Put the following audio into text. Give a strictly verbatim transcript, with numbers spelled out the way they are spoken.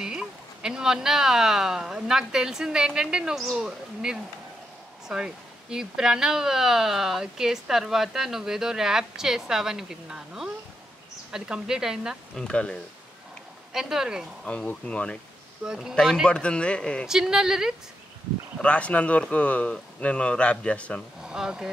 And మొన్న నాకు తెలిసింది ఏంటంటే నువ్వు నిర్ సారీ ఈ ప్రణవ్ కేసు తర్వాత నువ్వేదో ర్యాప్ చేసావని విన్నాను. అది కంప్లీట్ అయిందా? ఇంకా లేదు. ఎంతవరకు అయింది? I'm working on it. Working time పడుతుంది. చిన్న లిరిక్స్ రాసినంత వరకు నేను ర్యాప్ చేస్తాను. ఓకే.